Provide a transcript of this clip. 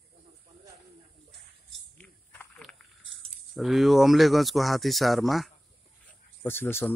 र यो अम्लेखगञ्जको हात्तीसारमा पछिल्लो समय।